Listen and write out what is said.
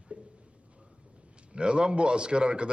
Ne lan bu asker arkadaş?